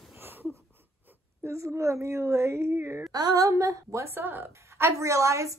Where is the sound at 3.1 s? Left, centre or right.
Right.